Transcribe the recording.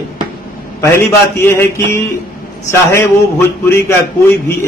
पहली बात यह है कि चाहे वो भोजपुरी का कोई भी।